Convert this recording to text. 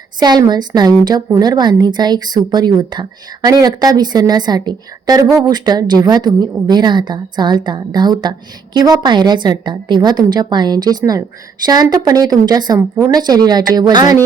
Salmon स्नायूंच्या पुनर्बांधणीचा एक super योद्धा आणि रक्ताभिसरणासाठी टर्बो बूस्टर. जेव्हा तुम्ही उभे राहता, चालता, धावता किंवा पायऱ्या चढता, तेव्हा तुमच्या पायांचे स्नायू शांतपणे तुमच्या संपूर्ण शरीराचे वजन आणि